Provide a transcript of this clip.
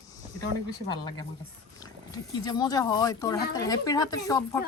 এটা অনেক বেশি ভালো লাগে আমার কাছে। এটা কি যে মজা হয় তোর হাতের, হ্যাপির হাতের সব।